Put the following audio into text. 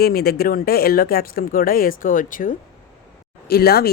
మీ దగ్గర ఉంటే yellow capsicum కూడా వేసుకోవచ్చు. ఇలా.